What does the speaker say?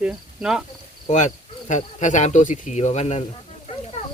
เนาะ เพราะว่าถ้าสามตัวสิถี่ประมาณนั้น